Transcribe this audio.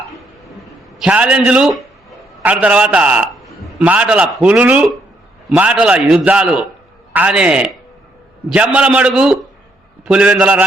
ఛాలెంజ్లు, ఆ తర్వాత మాటల పులులు, మాటల యుద్ధాలు అనే జమ్మలమడుగు పులివెందుల.